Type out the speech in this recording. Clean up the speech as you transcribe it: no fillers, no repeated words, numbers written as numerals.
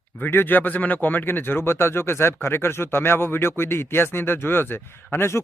Video જોયા પછી મને કોમેન્ટ કરીને જરૂર બતાવજો કે સાહેબ, ખરેખર શું તમે આવો વિડીયો કોઈ દી ઇતિહાસની અંદર જોયો છે અને શું?